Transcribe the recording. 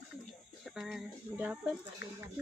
Dia apa?